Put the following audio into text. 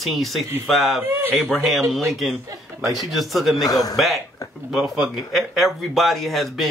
1865, Abraham Lincoln. Like, she just took a nigga back. Motherfucking everybody has been.